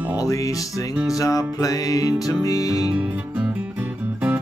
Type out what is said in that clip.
All these things are plain to me.